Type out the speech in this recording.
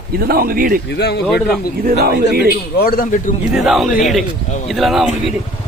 இதுதான் உங்க வீடு. இதுதான் உங்க வீடு. ரோடு தான் பெட்ரூம். இதுதான் உங்க வீடு. இதுலதான் உங்க வீடு.